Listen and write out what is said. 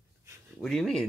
What do you mean?